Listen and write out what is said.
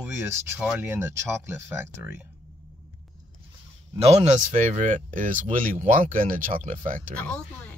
Movie is Charlie and the Chocolate Factory. Nona's favorite is Willy Wonka and the Chocolate Factory. The old one.